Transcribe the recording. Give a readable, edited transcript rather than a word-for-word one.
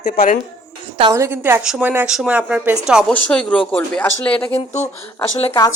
পারেন, তাহলে কিন্তু এক সময় না এক সময় আপনার পেজটা অবশ্যই গ্রো করবে। আসলে এটা কিন্তু আসলে কাজ।